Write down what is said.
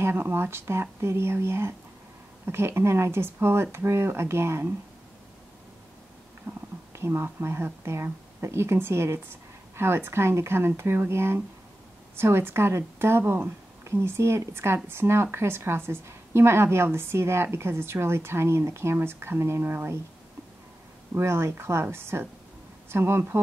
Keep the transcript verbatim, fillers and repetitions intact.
Haven't watched that video yet. Okay, and then I just pull it through again. Oh, came off my hook there. But you can see it, it's how it's kind of coming through again. So it's got a double, can you see it? It's got, so now it crisscrosses. You might not be able to see that because it's really tiny and the camera's coming in really, really close. So, so I'm going to pull